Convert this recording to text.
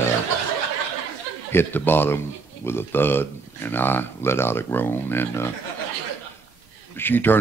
Hit the bottom with a thud, and I let out a groan, and she turned.